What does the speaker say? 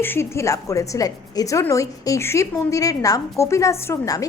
সিদ্ধি লাভ করেছিলেন। এজন্যই এই শিব মন্দিরের নাম কপিলাশ্রম নামে।